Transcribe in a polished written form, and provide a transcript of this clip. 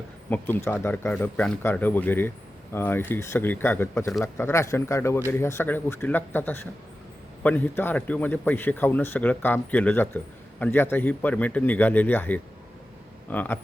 मग तुमचं आधार card, pan card वगैरे ही सगळी कागदपत्रं लागतात, राशन कार्ड वगैरे ह्या सगळ्या गोष्टी लागतात अशा. पण इथं RTOमध्ये पैसे खाऊनच सगळं काम केलं जातं. आणि जे आता ही परमिट निघालेली आहेत. आता.